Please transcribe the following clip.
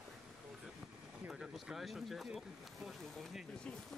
Так отпускаешь, у тебя оп. Упражнение.